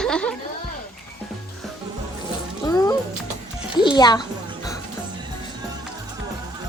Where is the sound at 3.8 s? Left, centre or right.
Centre.